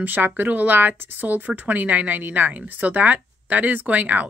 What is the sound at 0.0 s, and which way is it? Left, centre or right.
A woman's voice, right.